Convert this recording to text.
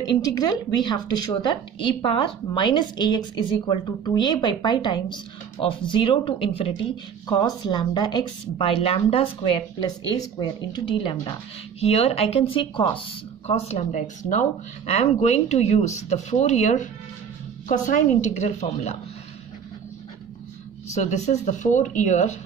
Integral, we have to show that e power minus ax is equal to 2a by pi times of 0 to infinity cos lambda x by lambda square plus a square into d lambda. Here I can see cos lambda x. Now I am going to use the Fourier cosine integral formula. So this is the Fourier